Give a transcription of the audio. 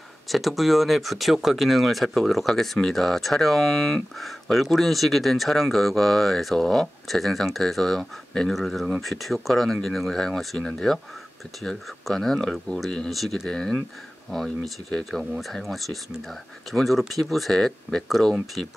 ZV-1의 뷰티 효과 기능을 살펴보도록 하겠습니다. 얼굴 인식이 된 촬영 결과에서 재생 상태에서 메뉴를 누르면 뷰티 효과라는 기능을 사용할 수 있는데요. 뷰티 효과는 얼굴이 인식이 된 이미지의 경우 사용할 수 있습니다. 기본적으로 피부색, 매끄러운 피부,